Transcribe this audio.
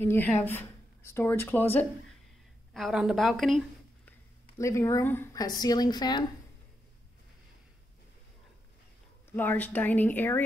And you have storage closet out on the balcony. Living room has ceiling fan. Large dining area.